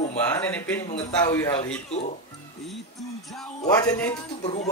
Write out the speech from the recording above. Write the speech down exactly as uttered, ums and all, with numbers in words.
Rumah, Nenek Penny mengetahui hal itu, wajahnya itu tuh berubah.